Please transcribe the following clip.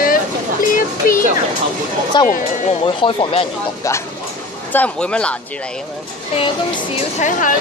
呢一邊啊，真係會唔會開放俾人閱讀㗎？真係唔會咁樣攔住你咁樣。到時要睇下。